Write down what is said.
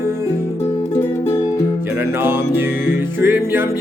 ရတနာမြေရွှေမြန်။